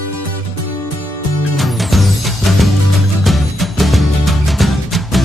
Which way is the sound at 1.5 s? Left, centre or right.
Centre.